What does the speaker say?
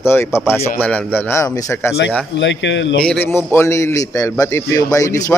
Ito, ipapasok na lang doon, ha, Mr. Kasi, ha? Like a long He remove only little, but if you buy this one,